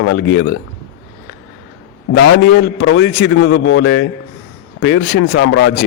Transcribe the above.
നൽകിയത്. ദാനിയേൽ പ്രവചിച്ചിരുന്നത് പോലെ പേർഷ്യൻ സാമ്രാജ്യം.